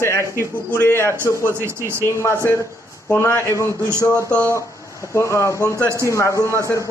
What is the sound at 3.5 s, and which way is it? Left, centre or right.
Speech, right.